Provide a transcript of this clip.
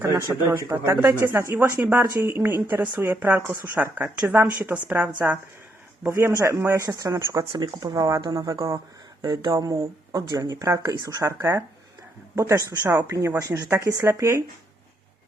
Nasza prośba, tak? Dajcie znać. I właśnie bardziej mnie interesuje pralko-suszarka. Czy Wam się to sprawdza? Bo wiem, że moja siostra na przykład sobie kupowała do nowego domu oddzielnie pralkę i suszarkę, bo też słyszała opinię właśnie, że tak jest lepiej.